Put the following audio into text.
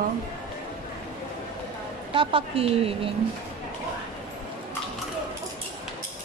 Tapa King.